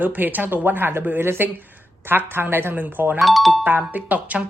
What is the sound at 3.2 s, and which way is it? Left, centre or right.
Speech, centre.